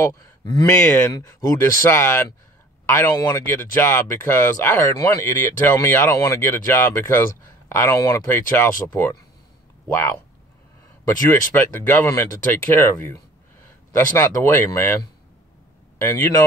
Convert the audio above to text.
Men who decide, I don't want to get a job because I heard one idiot tell me I don't want to get a job because I don't want to pay child support. Wow. But you expect the government to take care of you. That's not the way, man. And